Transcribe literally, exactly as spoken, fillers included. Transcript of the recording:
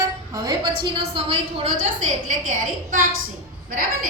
હવે પછીનો સમય થોડો જશે એટલે કેરી પાકશે, બરાબર ને?